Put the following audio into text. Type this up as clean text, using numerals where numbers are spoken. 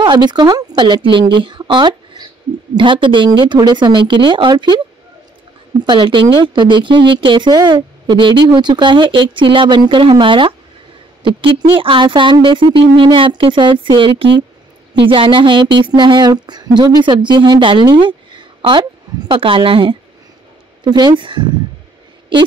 अब इसको हम पलट लेंगे और ढक देंगे थोड़े समय के लिए और फिर पलटेंगे। तो देखिए ये कैसे रेडी हो चुका है एक चीला बनकर हमारा। तो कितनी आसान रेसिपी मैंने आपके साथ शेयर की। भिजाना है, पीसना है और जो भी सब्जी है डालनी है और पकाना है। तो फ्रेंड्स, इस